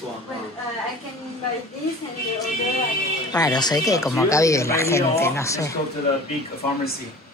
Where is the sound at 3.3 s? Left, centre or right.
Centre.